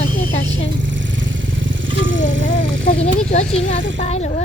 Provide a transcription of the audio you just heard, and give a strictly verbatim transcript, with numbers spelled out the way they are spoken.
Cái ta xem cái lừa là ta cái này cái chỗ chỉ là tôi phải là.